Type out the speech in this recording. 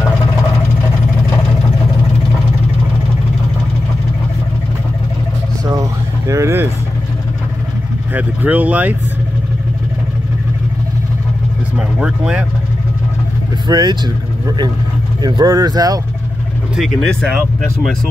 So there it is. Had the grill lights. This is my work lamp. The fridge, inverter's out. I'm taking this out. That's where my solar